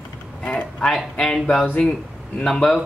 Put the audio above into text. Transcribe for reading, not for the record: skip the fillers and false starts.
And browsing number of